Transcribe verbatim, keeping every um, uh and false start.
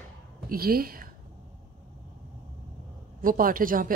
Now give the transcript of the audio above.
ये वो पार्ट है जहाँ पे।